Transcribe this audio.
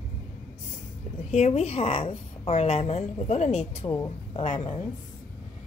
Here we have our lemon. We're going to need 2 lemons.